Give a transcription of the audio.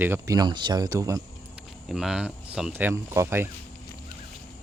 ดีครับพี่น้องชาวยูทูบครับ มาซ่อมแซมก่อไฟ